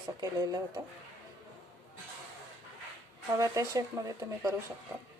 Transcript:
असं केलेलं होतं. हव्या त्या शेपमध्ये तुम्ही करू शकता.